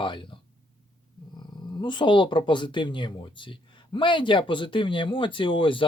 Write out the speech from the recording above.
Ну, соло про позитивні емоції. Медіа, позитивні емоції, ось.